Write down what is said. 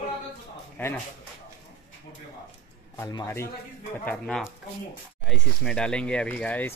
है ना। अलमारी खतरनाक गाइस, इसमें डालेंगे अभी गाइस।